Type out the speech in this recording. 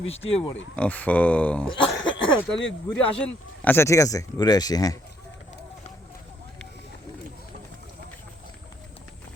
বৃষ্টি হয়ে পড়ে। ওফো। তাহলে ঘুরে আসেন। আচ্ছা ঠিক আছে, ঘুরে আসি। হ্যাঁ।